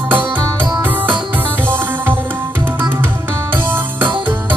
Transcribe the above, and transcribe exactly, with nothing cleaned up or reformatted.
(no speech)